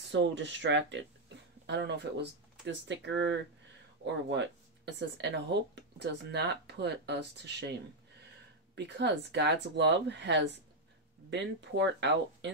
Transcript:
So distracted. I don't know if it was this sticker or what. It says, and hope does not put us to shame, because God's love has been poured out.